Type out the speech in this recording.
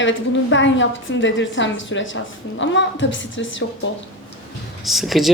Evet, bunu ben yaptım dedirten bir süreç aslında ama tabii stresi çok bol. Sıkıcı.